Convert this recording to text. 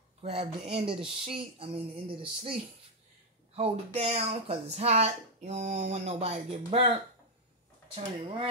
Grab the end of the sheet, I mean the end of the sleeve. Hold it down because it's hot. You don't want nobody to get burnt. Turn it around.